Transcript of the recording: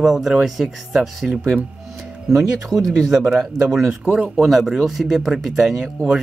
Дровосек, став слепым. Но нет худа без добра. Довольно скоро он обрел себе пропитание.